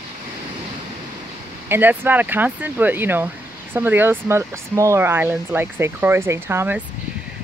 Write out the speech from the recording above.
And that's not a constant, but you know, some of the other smaller islands like St. Croix, St. Thomas,